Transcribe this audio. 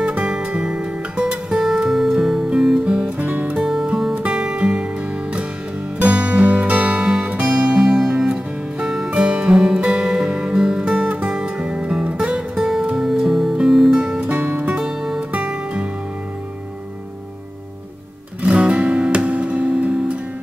(no speech)